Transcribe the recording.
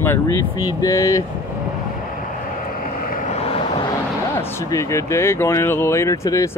My refeed day. Yeah, it should be a good day. Going in a little later today, so